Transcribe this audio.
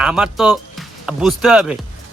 আমার তো বুঝতে হবে।